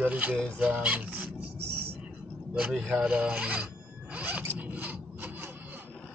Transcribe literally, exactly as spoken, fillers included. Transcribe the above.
Early days, um, when we had um.